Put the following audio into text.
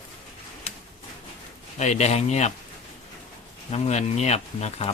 ไอ้แดงเงียบ น้ำเงินเงียบนะครับ